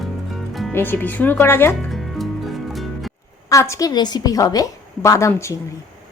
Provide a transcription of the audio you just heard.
Recipe শুরু করা যাক। আজকের রেসিপি হবে বাদাম চিংড়ি।